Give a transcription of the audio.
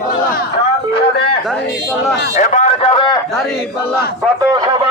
সংসদে এবার যাবে। গত সভা।